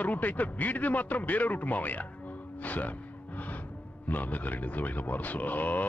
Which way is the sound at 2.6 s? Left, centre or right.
Left.